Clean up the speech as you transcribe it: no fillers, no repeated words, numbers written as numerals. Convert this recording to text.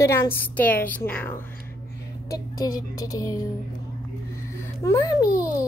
Go downstairs now. Do, do, do, do, do. Mommy!